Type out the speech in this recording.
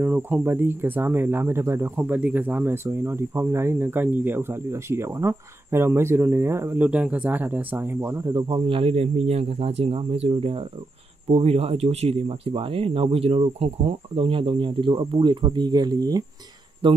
ကျွန်တော်တို့ခွန်ပတ်တိကစားမယ်လာမယ့်တစ်ပတ်တော့ခွန်ပတ်တိကစားမယ်ဆိုရင်တော့ဒီ formula လေးနဲ့ကိုက်ညီတဲ့ဥစ္စာလေးတော့ရှိတယ်ပေါ့နော်။အဲ့တော့မိတ်ဆွေတို့အနေနဲ့လွတ်တန်းကစားထားတဲ့စာရင်ပေါ့နော်ဒီလို formula လေးတွေမှီညံကစားခြင်းကမိတ်ဆွေတို့အတွက်ပိုပြီးတော့အကျိုးရှိနေမှာဖြစ်ပါတယ်။နောက်ပြီးကျွန်တော်တို့ခွန်ခွန်3 3 ဒီလိုအပူးတွေထွက်ပြေးခဲ့လျင်3